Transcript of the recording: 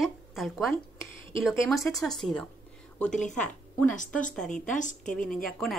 Tal cual. Y lo que hemos hecho ha sido utilizar unas tostaditas que vienen ya con